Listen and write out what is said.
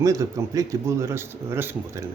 Документы в комплекте были рассмотрены.